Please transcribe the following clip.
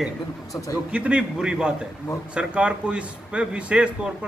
तो कितनी बुरी बात है। सरकार को इस पे विशेष तौर पर।